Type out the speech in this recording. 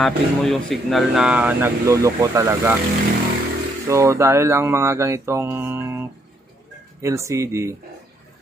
Hanapin mo yung signal na nagloloko talaga. So dahil ang mga ganitong LCD,